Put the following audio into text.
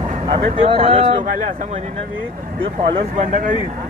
अबे, ते फॉलोअर्स लोक आले असं म्हणेन ना मी, ते फॉलोअर्स बंद करीन.